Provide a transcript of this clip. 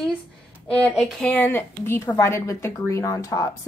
And it can be provided with the green on top. So